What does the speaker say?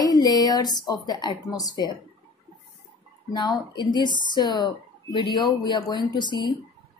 Layers of the atmosphere. Now in this video we are going to see